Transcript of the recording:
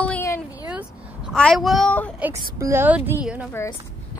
Million views, I will explode the universe.